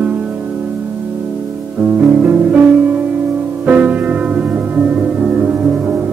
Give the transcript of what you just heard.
(no speech)